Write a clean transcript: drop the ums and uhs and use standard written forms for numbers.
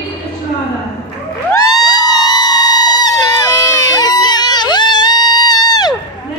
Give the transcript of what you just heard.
Estrada.